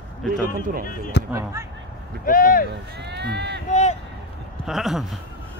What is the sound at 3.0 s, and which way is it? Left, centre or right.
Speech, right.